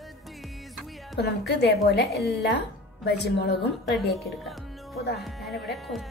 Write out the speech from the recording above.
അപ്പോൾ നമുക്ക് ഇതേപോലെ എല്ലാ ബജിമുളകും റെഡിയാക്കി എടുക്കാം. അപ്പോൾ ഇതാ ഞാനിവിടെ കുറച്ച്